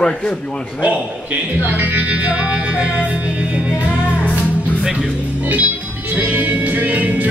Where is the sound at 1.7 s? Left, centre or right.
Right.